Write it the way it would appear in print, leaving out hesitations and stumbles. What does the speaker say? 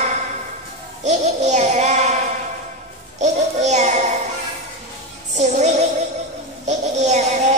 It is rice. It is sweet. It is.